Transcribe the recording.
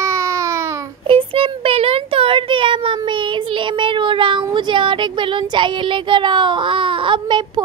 इसने बैलून तोड़ दिया मम्मी, इसलिए मैं रो रहा हूँ। मुझे और एक बैलून चाहिए, लेकर आओ। हाँ, अब मैं।